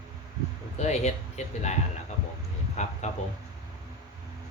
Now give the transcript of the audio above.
ผมเคยเฮ็ดไปหลายอันแล้วครับผมนี่พับครับผม